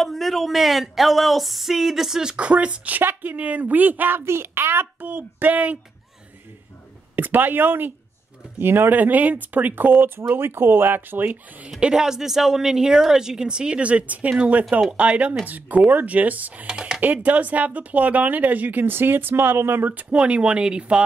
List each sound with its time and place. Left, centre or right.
0.0 s speech: centre
2.3 s speech: right
3.0 s speech: right
4.2 s a child's voice: right
5.0 s speech: right
7.2 s speech: right
8.9 s speech: right
11.8 s speech: centre; by 16.6 s right
16.6 s speech: centre
17.0 s speech: right
19.9 s speech: right